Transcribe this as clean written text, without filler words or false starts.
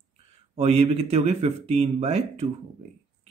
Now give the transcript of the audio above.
और ये भी कितनी हो गई 15/2 हो गई।